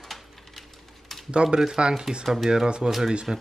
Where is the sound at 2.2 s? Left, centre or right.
Centre.